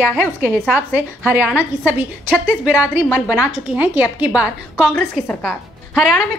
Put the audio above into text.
है, उसके हिसाब से हरियाणा की सभी 36 बिरादरी मन बना चुकी हैं कि अब की बार कांग्रेस की सरकार। हरियाणा में।